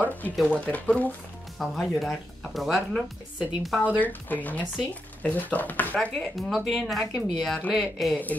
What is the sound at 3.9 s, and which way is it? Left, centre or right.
Speech, left.